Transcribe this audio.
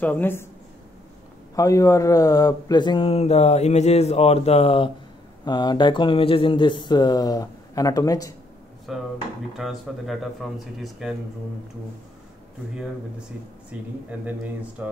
So Avnish, how you are placing the images or the DICOM images in this Anatomage? So we transfer the data from CT scan room to here with the CD, and then we